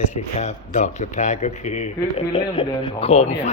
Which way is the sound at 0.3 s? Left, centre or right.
Left.